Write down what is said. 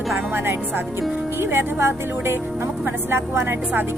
കാണുവാനായിട്ട് സാധിക്കും. ഈ വേദഭാഗത്തിലൂടെ നമുക്ക് മനസ്സിലാക്കുവാനായിട്ട് സാധിക്കും.